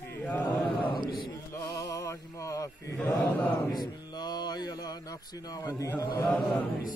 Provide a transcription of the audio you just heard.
بسم الله ما فيه۔ بسم الله على نفسنا وديننا۔